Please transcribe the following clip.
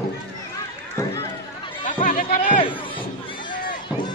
Dapat, dapat, ơi.